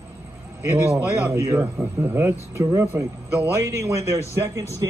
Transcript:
In this playoff year. God. That's terrific. The Lightning win their second.